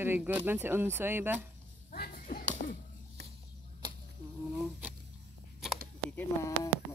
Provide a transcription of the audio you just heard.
Very good man si Unsoy ba? Ano? Titir ma.